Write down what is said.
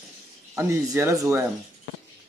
Ani zial a zu em?